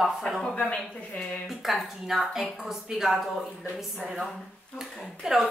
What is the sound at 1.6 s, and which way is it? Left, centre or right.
A woman's voice, centre.